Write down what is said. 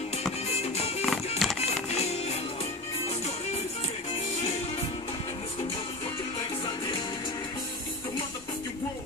And this the motherfucking thanks I get. I started this gangsta shit. And this the motherfucking thanks I get. The motherfucking world.